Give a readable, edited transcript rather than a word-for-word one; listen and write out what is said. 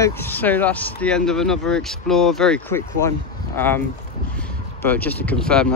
So that's the end of another explore, very quick one. But just to confirm.